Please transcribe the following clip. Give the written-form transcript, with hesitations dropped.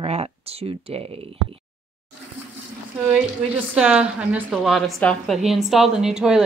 At today. So we just, I missed a lot of stuff, but he installed a new toilet.